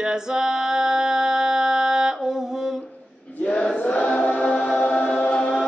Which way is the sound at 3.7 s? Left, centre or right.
Left.